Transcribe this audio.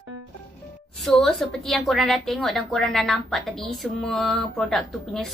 So, seperti yang korang dah tengok dan korang dah nampak tadi, semua produk tu punya.